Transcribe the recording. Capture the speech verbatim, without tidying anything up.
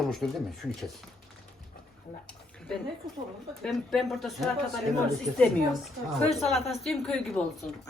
Olmuştur değil mi? Şunu kes. Ben, ben, ben burada salatada limon istemiyorum. Köy salatası diyorum, köy gibi olsun.